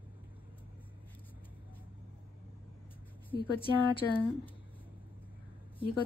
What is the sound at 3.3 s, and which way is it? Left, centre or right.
Speech, centre.